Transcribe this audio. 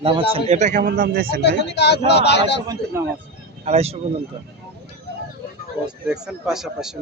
দাম হচ্ছেন। এটা কেমন দাম দিয়েছেন ভাই? 250 পর্যন্ত। দেখছেন পাশাপাশি।